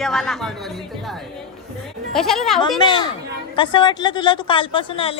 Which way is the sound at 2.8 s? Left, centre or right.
Centre.